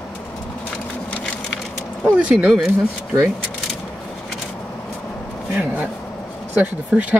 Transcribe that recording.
Well, at least he knew me. That's great. Man, it's actually the first time.